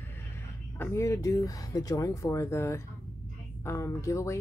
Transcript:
I'm here to do the drawing for the giveaway.